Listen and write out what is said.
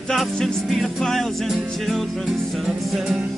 Adoptions, pedophiles and children's services.